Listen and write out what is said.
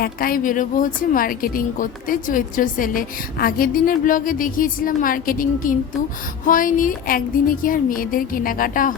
একাই বেরোবো হচ্ছে মার্কেটিং করতে চৈত্র সেলে। আগের দিনের ব্লগে দেখিয়েছিলাম মার্কেটিং, কিন্তু হয়নি। একদিনে কি আর মেয়েদের কেনাকাটা